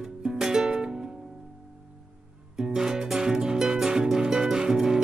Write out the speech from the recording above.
(no speech)